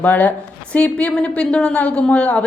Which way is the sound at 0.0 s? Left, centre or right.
Left.